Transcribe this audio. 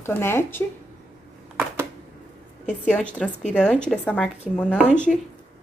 Cotonete. Esse antitranspirante dessa marca aqui, Monange.